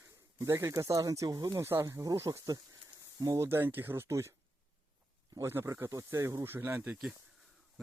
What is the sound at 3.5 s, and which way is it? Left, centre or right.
Speech, right.